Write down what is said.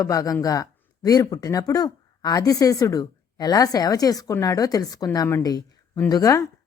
భాగంగా వీరు పుట్టినప్పుడు ఆదిశేషుడు ఎలా సేవ చేసుకున్నాడో తెలుసుకుందామండి. ముందుగా